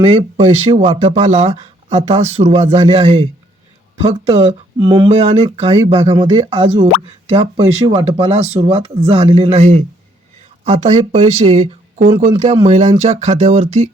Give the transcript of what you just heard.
पैसे वाटपाला आता सुरुवात झाली आहे. फक्त मुंबई आणि काही भागामध्ये अजून त्या पैसे वाटपाला सुरुवात झालेली नाही. आता हे पैसे कोणकोणत्या महिलांच्या खात्यावरती?